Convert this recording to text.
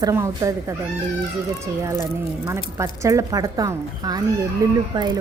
అవసరం అవుతుంది కదండి ఈజీగా చేయాలని. మనకు పచ్చళ్ళు పడతాం, కానీ ఎల్లుల్లిపాయలు.